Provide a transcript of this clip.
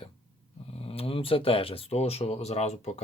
Ну, це теж з того, що зразу показує.